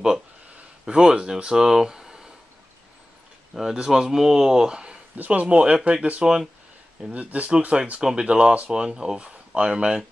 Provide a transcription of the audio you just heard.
But before it's new, so this one's more epic. This one, and this looks like it's gonna be the last one of Iron Man.